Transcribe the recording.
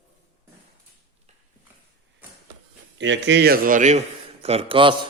Який я зварив каркас.